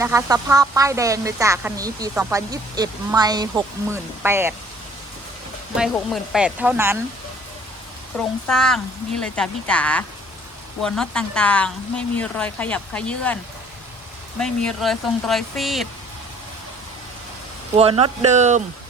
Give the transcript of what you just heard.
นะคะ สภาพป้ายแดงเลยจ้ะคันนี้ปี 2021 ไมล์68,000ไมล์68,000เท่านั้น โครงสร้างนี่เลยจ้ะพี่จ๋า หัวน็อตต่างๆ ไม่มีรอยขยับเขยื้อน ไม่มีรอยทรงรอยซีด หัวน็อตเดิม